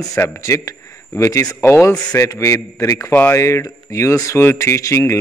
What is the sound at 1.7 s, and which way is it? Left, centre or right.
Speech, left.